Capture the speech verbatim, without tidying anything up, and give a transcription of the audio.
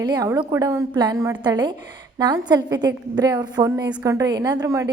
ಹೇಳಿ ಅವಳು ಕೂಡ ಒಂದು ಪ್ಲ್ಯಾನ್ ಮಾಡ್ತಾಳೆ. ನಾನು ಸೆಲ್ಫಿ ತೆಗೆದ್ರೆ ಅವ್ರ ಫೋನ್ನ ಇಸ್ಕೊಂಡ್ರೆ ಏನಾದರೂ ಮಾಡಿ.